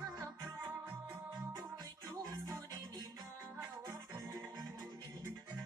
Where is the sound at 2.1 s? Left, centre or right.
Right.